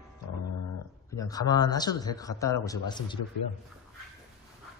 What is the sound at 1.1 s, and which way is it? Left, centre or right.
A man's voice, centre.